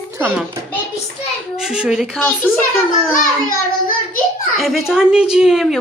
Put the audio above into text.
Tamam. Bebişler Şu şöyle kalsın Bebiş arabalar bakalım. yorulur değil mi anne? Evet anneciğim.